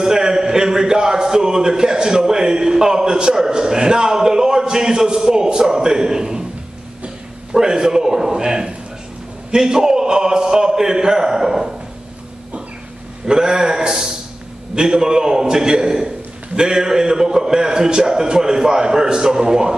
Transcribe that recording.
In regards to the catching away of the church. Amen. Now, the Lord Jesus spoke something. Praise the Lord. Amen. He told us of a parable. I'm going to ask Deacon Malone to get it. There in the book of Matthew chapter 25, verse number 1.